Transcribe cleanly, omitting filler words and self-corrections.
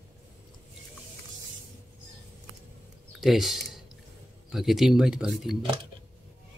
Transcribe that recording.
Tes. Pake timba itu, pake timba.